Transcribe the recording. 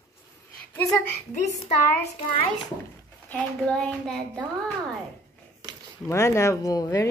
These stars, guys, can glow in the dark. Mana mo, very.